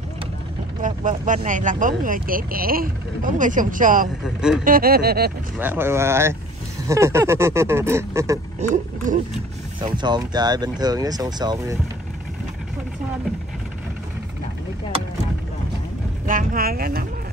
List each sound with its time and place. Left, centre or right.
0.8 s speech: right
4.2 s speech: centre
4.6 s speech: right
5.6 s speech: centre
8.5 s speech: right
9.8 s speech: centre
16.3 s speech: right